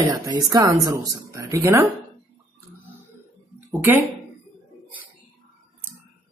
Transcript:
जाता है, इसका आंसर हो सकता है, ठीक है ना, ओके।